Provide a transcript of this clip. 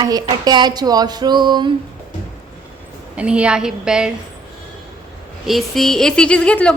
आहे attach washroom आणि हे आहे बेड. AC, एसीचीच घेतलो.